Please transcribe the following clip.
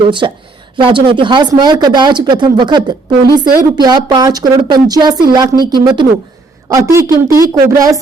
છે. રાજ્યના ઇતિહાસમાં કદાચ પ્રથમ વખત પોલીસે રૂપિયા 5 કરોડ 85 લાખની કિંમતનું અતિ કિંમતી કોબરા.